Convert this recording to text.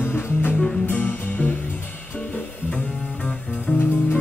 (no speech)